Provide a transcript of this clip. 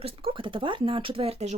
Розпаковка та товар на 4.